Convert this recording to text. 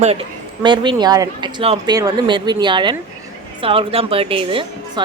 Birthday Mervin Yazhan. ஆக்சுவலாக அவன் பேர் வந்து மெர்வின் யாழன். ஸோ அவருக்கு தான் பர்த்டே இது. ஸோ.